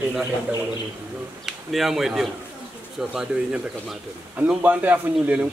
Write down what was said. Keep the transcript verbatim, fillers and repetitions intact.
Ni ya moy diw so fa do ñanta ka maten. Andum bante ya fo ñulele.